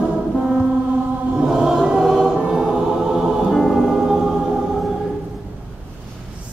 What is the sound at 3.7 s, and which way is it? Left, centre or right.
Choir, centre.